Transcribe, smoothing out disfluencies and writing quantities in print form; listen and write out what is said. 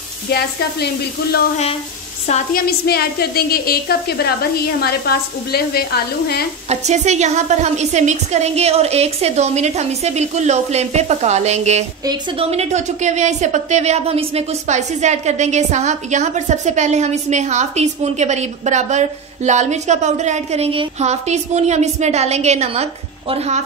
Gas का flame बिल्कुल लो है। साथ ही हम इसमें ऐड कर देंगे 1 कप के बराबर ही हमारे पास उबले हुए आलू हैं। अच्छे से यहाँ पर हम इसे मिक्स करेंगे और 1 से 2 मिनट हम इसे बिल्कुल लो फ्लेम पे पका लेंगे। 1 से 2 मिनट हो चुके हुए हैं इसे पकते हुए। अब हम इसमें कुछ स्पाइसेस ऐड कर देंगे। साहब यहाँ पर सबसे पहले हम इसमें हाफ टी स्पून के बराबर लाल मिर्च का पाउडर ऐड करेंगे। हाफ टी स्पून ही हम इसमें डालेंगे नमक और हाफ